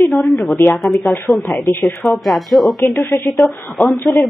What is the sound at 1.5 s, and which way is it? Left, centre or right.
Speech, left.